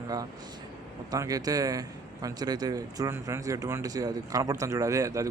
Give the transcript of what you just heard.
ఇంకా మొత్తానికైతే పంచర్ అయితే చూడండి ఫ్రెండ్స్, ఎటువంటి అది కనపడుతుంది చూడు, అదే అది.